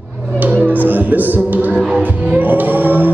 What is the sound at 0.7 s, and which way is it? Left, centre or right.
Music, right.